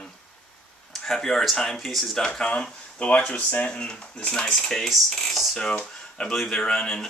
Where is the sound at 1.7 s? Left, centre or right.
Centre.